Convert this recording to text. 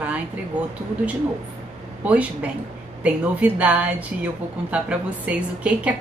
Lá entregou tudo de novo. Pois bem, tem novidade e eu vou contar para vocês o que que